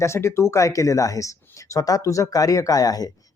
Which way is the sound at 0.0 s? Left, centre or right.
Left.